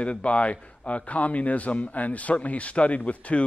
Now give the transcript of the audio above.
By communism, and certainly he studied with two